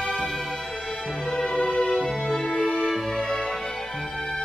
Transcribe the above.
(no speech)